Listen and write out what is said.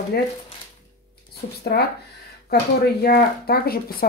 Субстрат, который я также